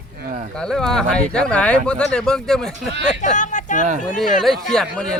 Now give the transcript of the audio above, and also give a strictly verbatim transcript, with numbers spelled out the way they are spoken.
อ่า ก็เลยว่าให้จังไหนบ่ทันได้เบิ่งจังแม่น เออ มื้อนี้เลยเครียดมื้อนี้